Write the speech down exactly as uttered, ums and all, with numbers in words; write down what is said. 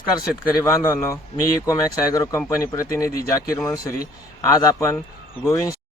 नमस्कार शेतकरी बांधवांनो, मी इकोमॅक्स ॲग्रो कंपनी प्रतिनिधी जाकीर मंसुरी. आज आपण गोविंद.